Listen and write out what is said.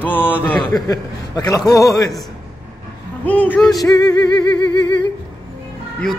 Todo. Aquela coisa. E o